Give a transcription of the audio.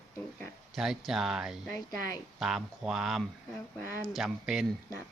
ใช้จ่าย ใช้จ่าย ตามความ ตามความ จำเป็น